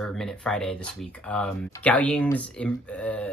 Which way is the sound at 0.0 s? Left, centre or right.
Centre.